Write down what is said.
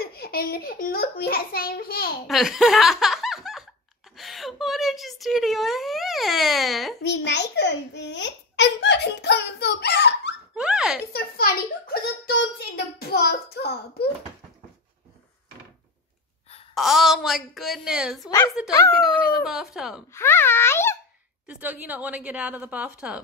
And look, we have same hair. What did you do to your hair? We make over it and come and look. What? It's so funny because the dog's in the bathtub. Oh my goodness. What is the doggy doing in the bathtub? Hi. Does doggy not want to get out of the bathtub?